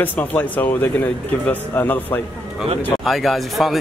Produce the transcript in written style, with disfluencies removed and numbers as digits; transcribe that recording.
Missed my flight, so they're gonna give us another flight. Hi guys, we finally.